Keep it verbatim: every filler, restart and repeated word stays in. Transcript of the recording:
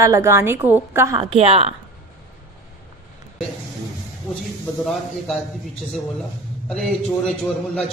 लगाने को कहा गया। उसी दौरान एक आदमी पीछे से बोला, अरे चोर है चोर, मुल्ला।